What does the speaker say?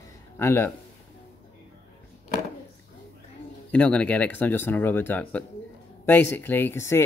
And look, you're not going to get it because I'm just on a rubber duck, but basically you can see